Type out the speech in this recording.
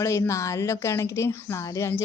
ഈ നാലിലൊക്കെ ആണെങ്കിൽ 4-5.